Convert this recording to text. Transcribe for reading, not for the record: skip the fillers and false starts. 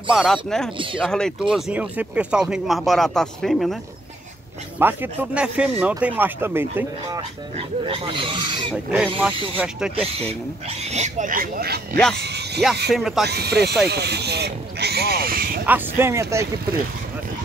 Barato, né? As leitoazinhas, sempre o pessoal vende mais barato as fêmeas, né? Mas que tudo não é fêmea não, tem macho também, tem? Aí três machos e o restante é fêmea, né? E as fêmeas tá que preço aí, capitão? As fêmeas tá aí que preço?